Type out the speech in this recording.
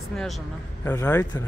Snežana. Rajtana.